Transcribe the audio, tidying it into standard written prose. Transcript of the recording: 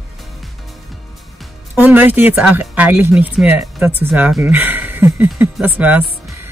Und möchte jetzt auch eigentlich nichts mehr dazu sagen. Das war's.